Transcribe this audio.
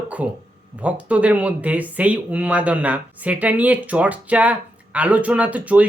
ভক্তদের মধ্যে সেই উন্মাদনা, সেটা নিয়ে চর্চা আলোচনা তো চলছে।